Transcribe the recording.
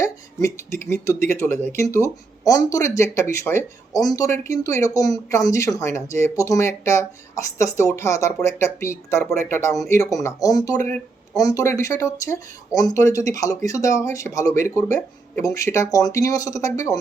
মৃত্যুর দিকে চলে যায়। কিন্তু অন্তরের যে একটা বিষয়, অন্তরের কিন্তু এরকম ট্রানজিশন হয় না যে প্রথমে একটা আস্তে আস্তে ওঠা, তারপরে একটা পিক, তারপরে একটা ডাউন, এরকম না। অন্তরের অন্তরের বিষয়টা হচ্ছে, অন্তরে যদি ভালো কিছু দেওয়া হয় সে ভালো বের করবে এবং সেটা কন্টিনিউয়াস হতে থাকবে।